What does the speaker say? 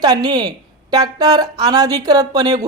त्यांनी ट्रॅक्टर अनधिकृतपणे.